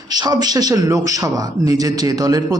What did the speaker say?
সবশেষে লোকসভা নিজের যে দলের প্রতি।